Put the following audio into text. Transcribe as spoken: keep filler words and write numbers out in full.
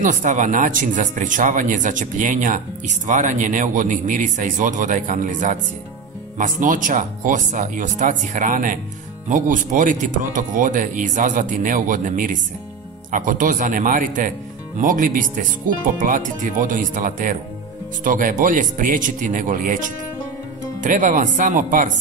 Jednostavan način za sprječavanje začepljenja i stvaranje neugodnih mirisa iz odvoda i kanalizacije. Masnoća, kosa i ostaci hrane mogu usporiti protok vode i izazvati neugodne mirise. Ako to zanemarite, mogli biste skupo platiti vodoinstalateru. Stoga je bolje spriječiti nego liječiti. Treba vam samo par